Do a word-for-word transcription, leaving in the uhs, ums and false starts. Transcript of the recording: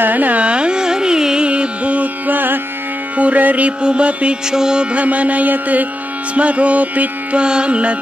नारी भूत्वा पुररिपुमपि क्षोभमनयत् स्मरोऽपि त्वां न।